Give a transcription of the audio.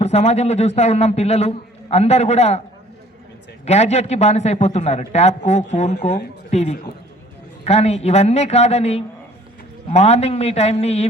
ఇప్పుడు సమాజంలో చూస్తూ ఉన్నాం, పిల్లలు అందరు కూడా గ్యాడ్జెట్కి బానిస అయిపోతున్నారు, ట్యాబ్కో, ఫోన్కో, టీవీకో. కానీ ఇవన్నీ కాదని మార్నింగ్ మీ టైంని.